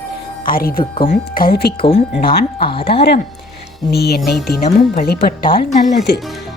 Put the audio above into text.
அறிவுக்கும் கல்விக்கும் நான் ஆதாரம். நீ என்னை தினமும் வழிபட்டால் நல்லது.